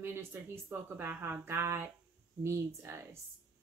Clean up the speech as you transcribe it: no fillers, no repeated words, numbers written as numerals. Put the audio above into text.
Minister, he spoke about how God needs us.